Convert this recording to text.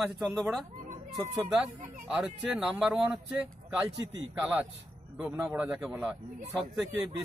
আছে চন্দ্রবড়া, ছোপ ছোপ দাগ। আর হচ্ছে নাম্বার 1 হচ্ছে কালচিতি, কালাচ, ডোবনা বড়া যাকে বলা হয়, সব থেকে।